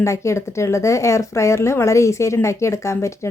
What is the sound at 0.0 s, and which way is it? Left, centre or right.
A woman's voice, left.